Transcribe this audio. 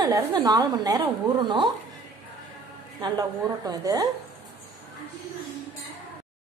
3லேருந்து 4 மணி நேரம் ஊறணும். நல்லா ஊறட்டும் இது.